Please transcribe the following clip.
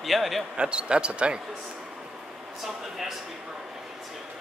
Yeah, I do. That's a thing. Something has to be broken.